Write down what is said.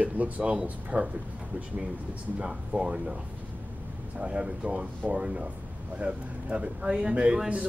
It looks almost perfect, which means it's not far enough. I haven't gone far enough. I haven't Oh, you have to go made into the